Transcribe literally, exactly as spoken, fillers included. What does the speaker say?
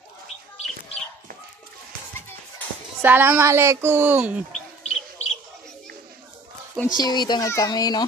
Salam aleikum. Un chivito en el camino.